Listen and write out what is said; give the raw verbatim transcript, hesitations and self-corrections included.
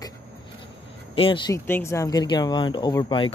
And she thinks I'm gonna get run over by a